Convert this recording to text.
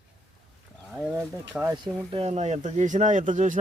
కాయలంటే కాసి ఉంటే అన్న ఎంత చేసినా ఎంత చూసినా.